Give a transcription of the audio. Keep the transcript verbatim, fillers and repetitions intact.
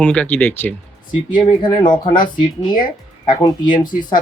ভূমিকা কি দেখছেন? সিপিএম এখানে নখানা সিট নিয়ে এখন টিএমসির সাথে।